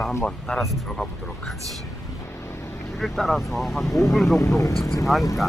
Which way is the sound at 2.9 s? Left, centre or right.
Centre.